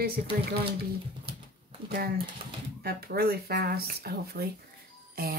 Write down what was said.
Basically going to be done up really fast, hopefully.